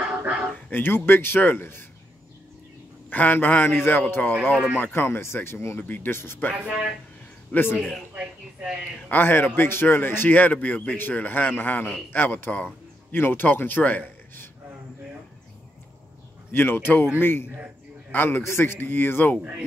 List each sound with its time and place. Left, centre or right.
0.1 s bow-wow: right
0.7 s a man's voice: left
3.1 s a man's voice: left
5.8 s a man's voice: left
6.5 s speech: centre
7.5 s a man's voice: left
8.2 s speech: right
9.1 s a man's voice: left
16.5 s a man's voice: left